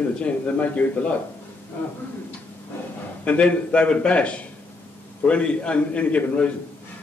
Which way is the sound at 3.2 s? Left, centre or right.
Centre.